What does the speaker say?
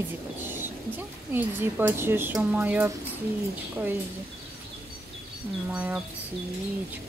Иди почешу. Иди, иди почешу, моя птичка, иди. Моя птичка.